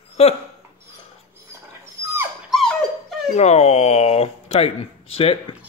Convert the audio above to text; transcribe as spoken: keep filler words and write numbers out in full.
Oh, Titan, sit.